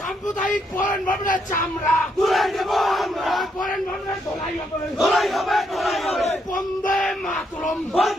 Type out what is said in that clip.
সাম্প্রদায়িক বরেন ভবনের চামড়া তুলে দেব আমরা। বরেন ভবনের ধোলাই হবে, ধোলাই হবে, ধোলাই হবে। বন্দে মাতরম।